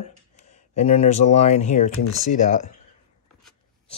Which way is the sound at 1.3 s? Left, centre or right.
Centre.